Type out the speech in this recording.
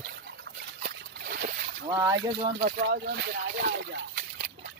वहाँ आएगा जौन बसवा, जौन किनारे आएगा।